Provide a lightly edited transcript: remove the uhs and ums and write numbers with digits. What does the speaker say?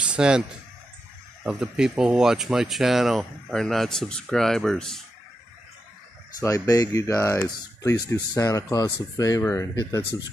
Of the people who watch my channel are not subscribers. So I beg you guys, please do Santa Claus a favor and hit that subscribe.